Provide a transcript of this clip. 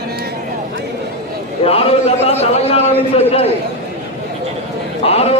ఈ ఆరో జత తెలంగాణ నుంచి వచ్చాయి. ఆరో.